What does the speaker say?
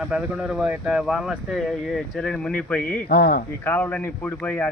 11 ఇట్లా వానలు వస్తే చెరువుని మునిగిపోయి ఈ కాలువలన్నీ పూడిపోయి.